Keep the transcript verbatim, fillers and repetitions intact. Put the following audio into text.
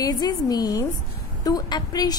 Praises means to appreciate.